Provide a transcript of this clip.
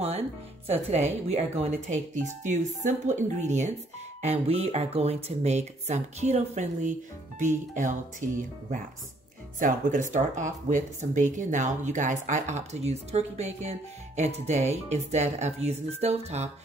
So today we are going to take these few simple ingredients and we are going to make some keto-friendly BLT wraps. So we're going to start off with some bacon. Now, you guys, I opt to use turkey bacon, and today, instead of using the stovetop,